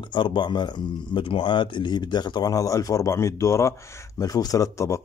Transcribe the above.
أربع مجموعات اللي هي بالداخل. طبعا هذا 1400 دورة ملفوف ثلاث طبقات.